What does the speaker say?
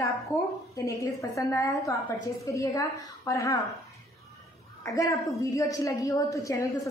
आपको ये नेकलेस पसंद आया है तो आप परचेस करिएगा। और हाँ, अगर आपको वीडियो अच्छी लगी हो तो चैनल को।